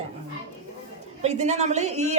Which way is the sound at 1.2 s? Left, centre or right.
Right.